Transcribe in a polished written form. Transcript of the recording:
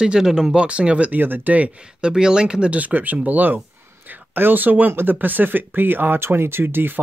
I did an unboxing of it the other day. There'll be a link in the description below. I also went with the Pacific PR22D5